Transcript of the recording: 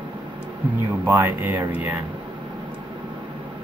Nearby area.